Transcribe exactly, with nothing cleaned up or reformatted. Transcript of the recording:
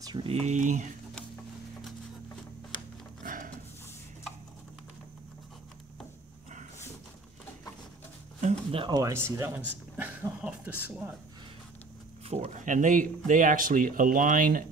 Three. Oh, that, oh, I see. That one's off the slot. Four. And they, they actually align.